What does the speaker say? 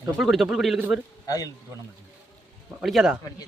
தொப்புள் கொடி, தொப்புள் கொடி இழுக்குது பாரு. வலிக்காதா?